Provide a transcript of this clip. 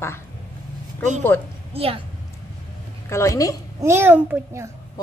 Rumput? Iya. Kalau ini? Ini rumputnya.